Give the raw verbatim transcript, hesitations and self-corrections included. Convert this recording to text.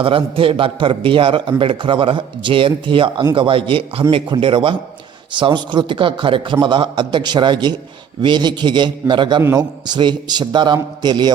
ಅದರಂತೆ doctor B R Ambedkar ಅವರ ಜಯಂತಿಯ ಅಂಗವಾಗಿ ಹಮ್ಮಿಕೊಂಡಿರುವ ಸಾಂಸ್ಕೃತಿಕ ಕಾರ್ಯಕ್ರಮದ ಅಧ್ಯಕ್ಷರಾಗಿ ವೇದಿಕೆಗೆ ಮೆರಗನ್ನು ಶ್ರೀ ಸಿದ್ದಾರಾಮ್ ತೇಲಿ.